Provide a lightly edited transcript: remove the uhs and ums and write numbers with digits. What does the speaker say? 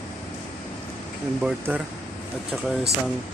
Inverter at saka isang